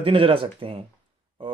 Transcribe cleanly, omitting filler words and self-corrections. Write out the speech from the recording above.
नजर आ सकते हैं।